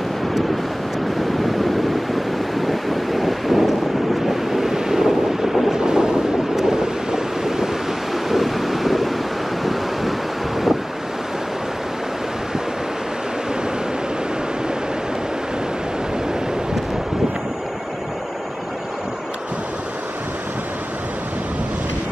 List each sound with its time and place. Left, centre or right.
2.1 s wind noise: centre
5.8 s train: centre
6.5 s waves: centre
8.3 s wind noise: centre
9.6 s waves: centre